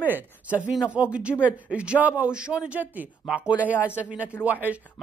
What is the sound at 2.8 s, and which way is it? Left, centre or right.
Speech, right.